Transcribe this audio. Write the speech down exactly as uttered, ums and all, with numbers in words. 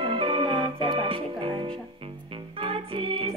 然后呢，再把这个安上。